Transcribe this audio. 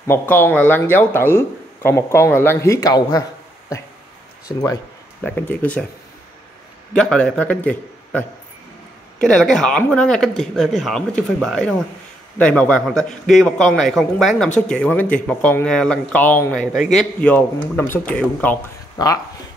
Một con là lăn giáo tử, còn một con là lăn hí cầu ha. Đây, xin quay đây các anh chị cứ xem, rất là đẹp ha các anh chị. Đây, cái này là cái hõm của nó nha các anh chị, đây là cái hõm đó chứ không phải bể đâu. Đây màu vàng hoàng tây, ghi một con này không cũng bán 5-6 triệu ha các anh chị. Một con lăn con này để ghép vô cũng 5-6 triệu cũng còn đó.